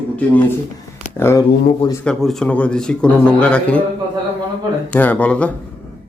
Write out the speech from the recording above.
গুটিয়ে নিয়েছি, রুমও পরিষ্কার পরিচ্ছন্ন করে দিয়েছি, কোনো নোংরা রাখিনি। কথাটা মনে পড়ে? হ্যাঁ, বলো তো।